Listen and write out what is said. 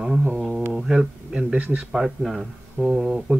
Who help and business partner who.